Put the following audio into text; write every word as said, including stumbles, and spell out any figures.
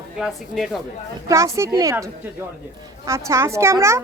Classic net হবে। Classic net. আর হচ্ছে georgette. আচ্ছা, আজকে আমরা।